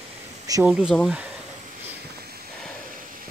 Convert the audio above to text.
Bir şey olduğu zaman.